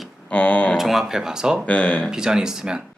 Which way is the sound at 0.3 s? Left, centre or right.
Left.